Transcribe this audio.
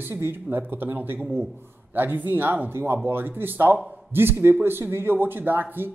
Esse vídeo, né? Porque eu também não tenho como adivinhar, não tenho uma bola de cristal. Diz que veio por esse vídeo, eu vou te dar aqui.